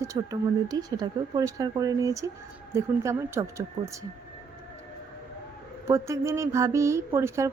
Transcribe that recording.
ছোট্ট মন্দিরটি, সেটাকেও পরিষ্কার করে নিয়েছি। দেখুন কেমন চকচক করছে। প্রত্যেক দিনই ভাবি পরিষ্কার।